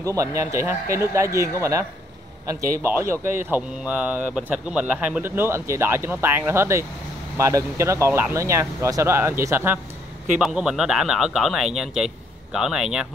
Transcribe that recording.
Của mình nha anh chị ha, cái nước đá viên của mình á, anh chị bỏ vô cái thùng bình xịt của mình là 20 lít nước, anh chị đợi cho nó tan ra hết đi, mà đừng cho nó còn lạnh nữa nha. Rồi sau đó anh chị xịt ha. Khi bông của mình nó đã nở cỡ này nha anh chị, cỡ này nha.